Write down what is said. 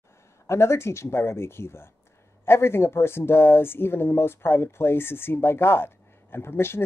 Another teaching by Rabbi Akivah. Everything a person does, even in the most private place, is seen by God, and permission